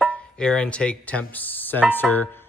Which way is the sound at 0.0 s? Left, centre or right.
Centre.